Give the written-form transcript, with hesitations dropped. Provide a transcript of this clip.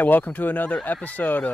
Welcome to another episode